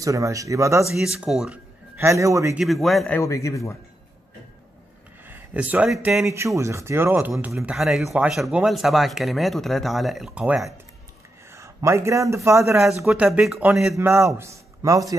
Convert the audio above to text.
Sorry، معلش، يبقى does he score؟ هل هو بيجيب اجوان؟ أيوه بيجيب اجوان. السؤال الثاني choose، اختيارات، وانتوا في الامتحان هيجيلكوا 10 جمل، سبعة الكلمات وثلاثة على القواعد. My grandfather has got a big on his mouth. Mouth.